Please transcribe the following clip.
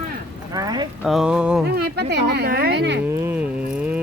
ไหน อ๋อ นั่นไงป้าแตนน่ะ เห็นไหมน่ะ